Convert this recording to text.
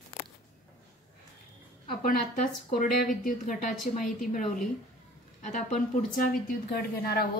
आपण आत्ताच कोरड्या विद्युत घटाची माहिती मिळवली. आता आपण पुढचा विद्युत घट घेणार आहोत.